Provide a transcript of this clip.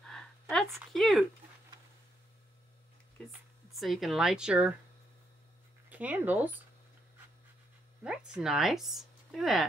That's cute. So you can light your candles. That's nice. Look at that.